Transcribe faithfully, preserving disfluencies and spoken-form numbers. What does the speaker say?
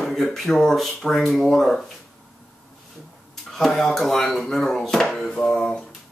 You get pure spring water, high alkaline with minerals, with uh,